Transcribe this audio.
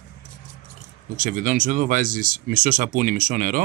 Το ξεβιδώνεις εδώ, βάζεις μισό σαπούνι, μισό νερό.